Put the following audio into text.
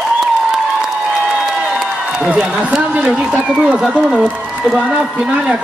Друзья, на самом деле у них так и было задумано, вот, чтобы она в финале.